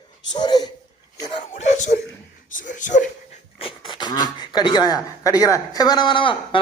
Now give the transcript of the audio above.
Sorry, என்னால் முடியாது. Sorry sorry sorry. கடிக்கிறாயா, கடிக்கிறான். ஏ, வேணாம் வேணாம் வேணாம்.